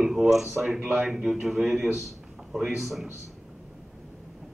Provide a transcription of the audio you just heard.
Who are sidelined due to various reasons.